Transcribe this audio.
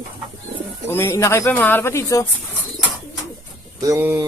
O may inakay pa mga kalapatids, oh. Ito yung